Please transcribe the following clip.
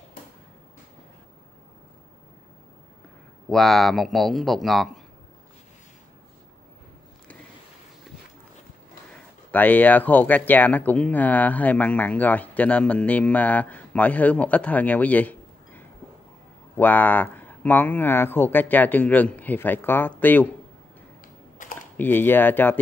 Và một muỗng bột ngọt. Tại khô cá tra nó cũng hơi mặn mặn rồi, cho nên mình nêm mỗi thứ một ít thôi nha quý vị. Và món khô cá tra trưng rừng thì phải có tiêu. Quý vị cho.